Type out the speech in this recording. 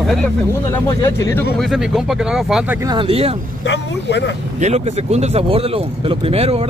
La segunda le vamos a echar el chilito, como dice mi compa, que no haga falta aquí en la sandía. Está muy buena. Y es lo que secunda el sabor de lo primero, ¿verdad?